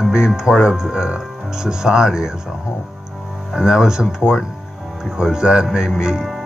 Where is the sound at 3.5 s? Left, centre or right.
Centre.